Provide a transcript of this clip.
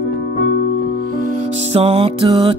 Sont toutes.